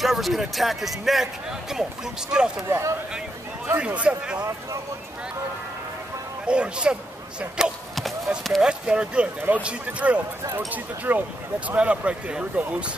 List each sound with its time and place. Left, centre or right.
0.0 s speech: centre
2.7 s speech: right
3.8 s speech: centre
6.4 s speech: centre